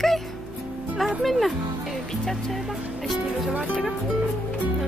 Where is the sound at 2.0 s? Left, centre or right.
Centre.